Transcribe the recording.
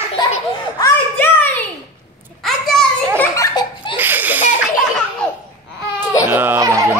I'm Daddy! I'm Daddy! Oh my goodness.